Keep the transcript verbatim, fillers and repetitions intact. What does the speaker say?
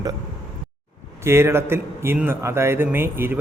കേരളത്തിൽ ഇന്ന്, അതായത് മെയ്.